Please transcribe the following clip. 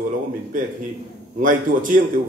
Lo min pek hi ngaihtuah chiang teu.